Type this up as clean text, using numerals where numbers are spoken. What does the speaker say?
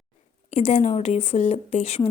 ಇದೆ ನೋಡ್ರಿ ಫುಲ್.